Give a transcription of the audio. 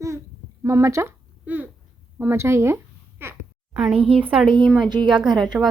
मम्माच्या, मम्माच्या ही आहे. आणि ही साडी ही माझी या घराच्या.